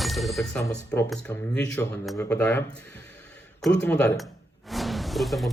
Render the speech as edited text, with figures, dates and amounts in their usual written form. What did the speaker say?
Так само з пропуском нічого не випадає. Крутимо далі. Крутимо.